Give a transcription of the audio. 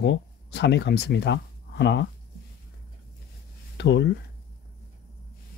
3회 감습니다. 하나, 둘,